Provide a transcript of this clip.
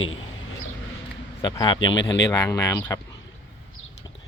สภาพยังไม่ทันได้ล้างน้ำครับ